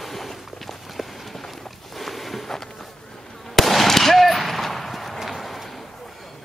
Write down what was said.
Hit!